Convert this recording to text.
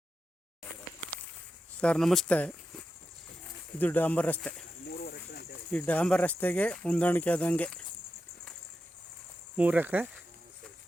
Sir ನಮಸ್ತೆ. ಇದು ಡಾಂಬರ್ ರಸ್ತೆ. ಈ ಡಾಂಬರ್ ರಸ್ತೆಗೆ ಹೊಂದಾಣಿಕೆ ಆದಂಗೆ 3 ಎಕರೆ.